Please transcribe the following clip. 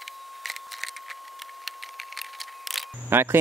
I clean